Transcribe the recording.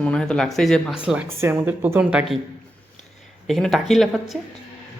মনে হয় তো লাগছে, যে মাছ লাগছে আমাদের প্রথম টাকি। এখানে টাকি লাফাচ্ছে।